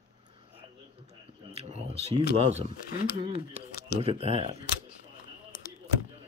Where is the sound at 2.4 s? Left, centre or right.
Right.